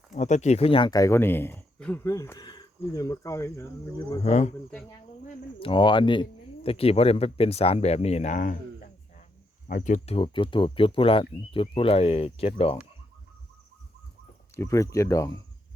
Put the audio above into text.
เอาตะกี้คือย่างไก่ก็นี่ นี่ยังมาเก้าอีกนะมันยังมาเก้าเป็น แต่ยางลงมามัน อ๋อ อันนี้ตะกี้พอได้เป็นสารแบบนี้นะ ตั้งศาล เอาจุดธูปจุดธูปจุดผู้ละเจ็ดดอก จุดผู้ละเจ็ดดอก